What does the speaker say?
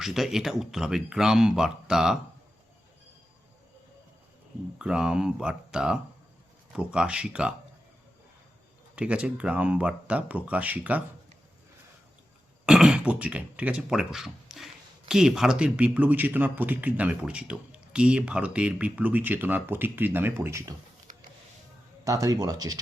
হয়? এটা উত্তর হবে গ্রাম বার্তা, গ্রাম বার্তা প্রকাশিকা। ঠিক আছে, গ্রাম বার্তা প্রকাশিকা পত্রিকায়। ঠিক আছে, পরের প্রশ্ন, কে ভারতের বিপ্লবী চেতনার পথিকৃৎ নামে পরিচিত? কে ভারতের বিপ্লবী চেতনার পথিকৃৎ নামে পরিচিত? তাড়াতাড়ি বলার চেষ্টা।